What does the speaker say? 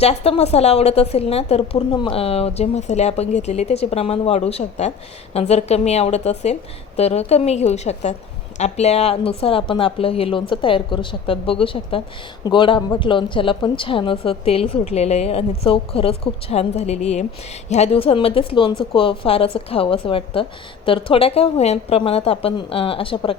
जास्त मसाला आवडत असेल ना तर पूर्ण जे मसाले आपण घेतलेले त्याचे प्रमाण वाढवू शकतात आणि जर कमी आवडत असेल तर कमी घेऊ शकतात. आपल्यानुसार आपण आपलं हे लोणचं तयार करू शकतात. बघू शकतात गोड आंबट लोणच्याला पण छान असं तेल सुटलेलं आहे आणि चव खरंच खूप छान झालेली आहे. ह्या दिवसांमध्येच लोणचं फार असं खावं असं वाटतं. तर थोड्या काय होईना प्रमाणात आपण अशा प्रकारे.